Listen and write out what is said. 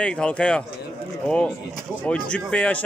Git halkaya. O cübbeyi aşağı.